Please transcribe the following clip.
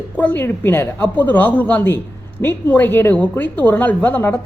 குரல் எழுப்பினர். அப்போது ராகுல் காந்தி நீட் முறைகேடு குறித்து ஒரு நாள் விவாதம் நடத்த